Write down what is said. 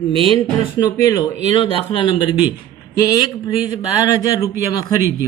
Main પ્રશ્ન પેલો, એનો દાખલા નંબર 2 કે એક ફ્રીજ 12,000 રૂપિયામાં ખરીદ્યું.